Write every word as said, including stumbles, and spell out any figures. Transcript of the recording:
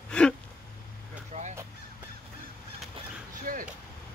You gonna try it? You should.